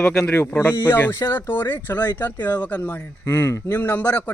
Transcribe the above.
ಹೇಳ್ಬೇಕಂದ್ರೆ ಇವು ಪ್ರಾಡಕ್ಟ್ ಈ ಔಷಧ ತೋರಿ, ಚಲೋ ಐತೆ ಅಂತ ಹೇಳ್ಬೇಕಂತ ಮಾಡೀನಿ. ನಿಮ್ಮ ನಂಬರ.